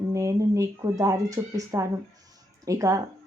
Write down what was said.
నేను నీకు దారి చూపిస్తాను. ఇక.